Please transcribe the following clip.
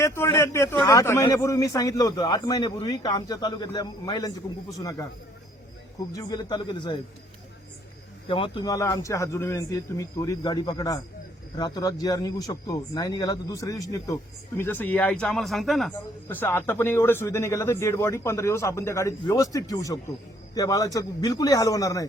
बेतोरडे. 8 महिन्यापूर्वी मी सांगितलं होतं, 8 महिन्यापूर्वी, का आमच्या तालुक्यातल्या महिलांचे कुंकू पुसू नका, खूप जीव गेले तालुक्यातले साहेब. तेव्हा तुम्हाला आमच्या हात जोडून विनंती आहे, तुम्ही त्वरित गाडी पकडा. रातोरात GR निघू शकतो, नाही निघाला तर दुसऱ्या दिवशी निघतो. तुम्ही जसं AIचं आम्हाला सांगताय ना, तसं आता पण एवढ्या सुविधा निघाला तर डेड बॉडी 15 दिवस आपण त्या गाडीत व्यवस्थित ठेवू शकतो. त्या बाळाचं बिलकुलही हाल होणार नाही.